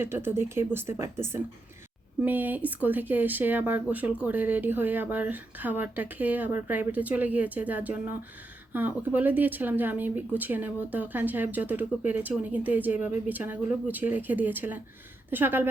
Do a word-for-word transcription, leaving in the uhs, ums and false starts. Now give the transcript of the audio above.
সেটা তো দেখেই বুঝতে পারতেছেন। মেয়ে স্কুল থেকে এসে আবার গোসল করে রেডি হয়ে আবার খাবারটা খেয়ে আবার প্রাইভেটে চলে গিয়েছে, যার জন্য ওকে বলে দিয়েছিলাম যে আমি গুছিয়ে নেব। তো খান সাহেব যতটুকু পেরেছে উনি কিন্তু এই যেভাবে বিছানাগুলো গুছিয়ে রেখে দিয়েছিলেন। তো সকালবেলা।